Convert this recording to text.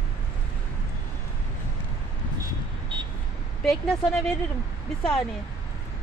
Bekle, sana veririm. Bir saniye.